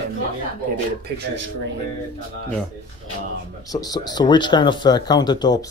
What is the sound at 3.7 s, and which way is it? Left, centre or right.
Speech, centre.